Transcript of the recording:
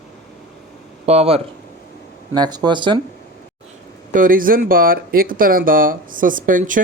Power. Next question, torsion bar اک طرح دا سسپینشن۔